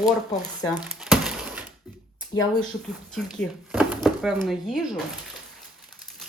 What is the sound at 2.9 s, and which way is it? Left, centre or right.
Speech, centre.